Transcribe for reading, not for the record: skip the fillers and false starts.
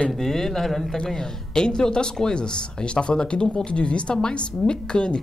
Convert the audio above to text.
Perder, na realidade ele está ganhando. Entre outras coisas. A gente está falando aqui de um ponto de vista mais mecânico.